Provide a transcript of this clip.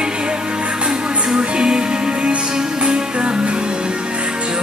付出彼生你甘有？